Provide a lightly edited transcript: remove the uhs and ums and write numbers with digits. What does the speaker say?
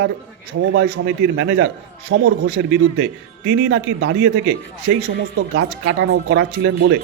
সমবায় সমিতির ম্যানেজার সমর ঘোষের বিরুদ্ধে। তিনি নাকি দাঁড়িয়ে থেকে সেই সমস্ত গাছ কাটানো করাচ্ছিলেন বলে।